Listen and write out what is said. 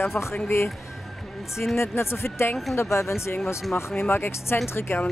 Einfach irgendwie, sie nicht so viel denken dabei, wenn sie irgendwas machen. Ich mag Exzentrik gern.